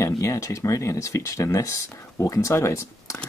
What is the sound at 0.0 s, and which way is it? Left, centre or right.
Speech, left.